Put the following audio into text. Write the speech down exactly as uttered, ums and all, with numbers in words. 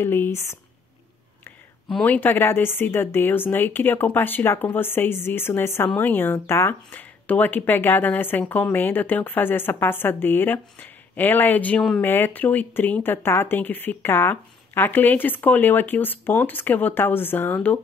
Feliz, muito agradecida a Deus, né? E queria compartilhar com vocês isso nessa manhã, tá? Tô aqui pegada nessa encomenda, eu tenho que fazer essa passadeira. Ela é de um metro e trinta, tá? Tem que ficar. A cliente escolheu aqui os pontos que eu vou tá usando.